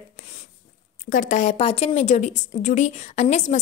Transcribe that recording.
करता है। पाचन में जुड़ी अन्य समस्या।